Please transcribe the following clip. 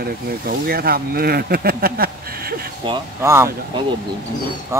Được người cũ ghé thăm nữa. Có. Có không? Có gồm. Có.